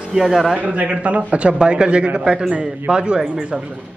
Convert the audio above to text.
किया जा रहा है। जैकेट था ना। अच्छा, बाइकर जैकेट का पैटर्न है, बाजू आएगी मेरे हिसाब से।